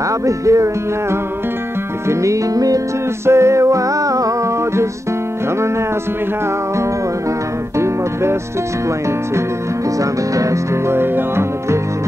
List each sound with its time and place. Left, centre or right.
0.2 s music: right
2.0 s music: right
3.3 s music: right
7.8 s music: right
9.9 s music: right